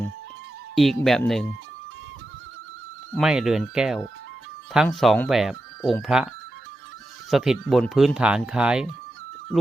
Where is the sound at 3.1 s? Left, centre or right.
Centre.